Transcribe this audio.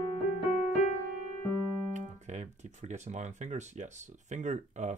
Okay, keep forgetting my own fingers. Yes, finger